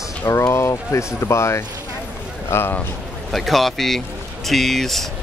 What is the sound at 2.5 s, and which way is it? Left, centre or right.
Speech, left.